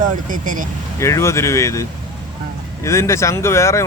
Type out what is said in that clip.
കൊടുത്തിത്തരേ. 70 രൂപ ഇത്. ഇതിന്റെ ശംഖ് വേറെ.